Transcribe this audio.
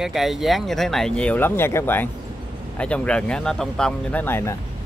Cái cây dáng như thế này nhiều lắm nha các bạn. Ở trong rừng á, nó tông tông như thế này nè.